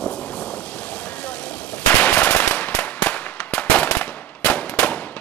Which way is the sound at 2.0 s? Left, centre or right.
Centre.